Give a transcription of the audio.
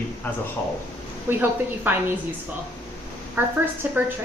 As a whole. We hope that you find these useful. Our first tip or trick.